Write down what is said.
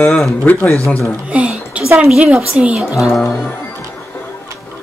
우리 편이지, 성진아. 네, 저 사람 이름이 없음이에요. 아.